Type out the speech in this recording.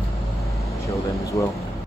Show them as well.